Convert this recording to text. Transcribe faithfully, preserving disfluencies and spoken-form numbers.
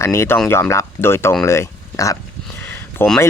อันนี้ต้องยอมรับโดยตรงเลยนะครับ ผมไม่